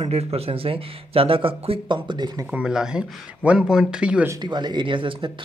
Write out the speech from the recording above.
200% से ज़्यादा का क्विक पंप देखने को मिला है। 1.3 USD वाले एरिया से इसने